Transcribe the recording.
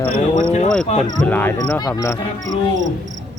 โอ้ย คนคือหลายเลยเนาะครับเนาะ คณะครู